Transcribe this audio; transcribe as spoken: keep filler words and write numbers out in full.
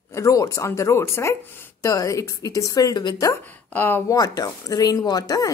roads, on the roads, right? The it, it is filled with the uh, water, rainwater.